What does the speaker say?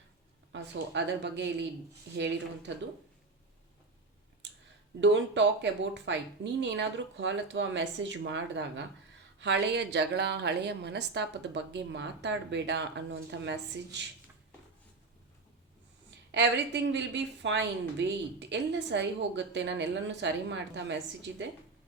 So ಅದರ ಬಗ್ಗೆ ಇಲ್ಲಿ ಹೇಳಿರುವಂಥದ್ದು. Don't talk about fight. ನೀನೇನಾದರೂ ಕಾಲ್ ಅಥವಾ ಮೆಸೇಜ್ ಮಾಡಿದಾಗ ಹಳೆಯ ಜಗಳ, ಹಳೆಯ ಮನಸ್ತಾಪದ ಬಗ್ಗೆ ಮಾತಾಡಬೇಡ ಅನ್ನುವಂಥ message. Everything will be fine, wait. ಎಲ್ಲ ಸರಿ ಹೋಗುತ್ತೆ, ನಾನು ಎಲ್ಲನೂ ಸರಿ ಮಾಡ್ತಾ ಮೆಸೇಜ್ ಇದೆ.